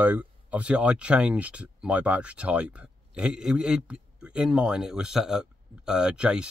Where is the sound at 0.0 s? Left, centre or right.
Centre.